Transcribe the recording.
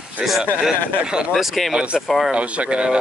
This came with the farm. I was checking it